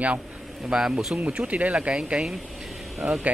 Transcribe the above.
Nhau. Và bổ sung một chút thì đây là cái.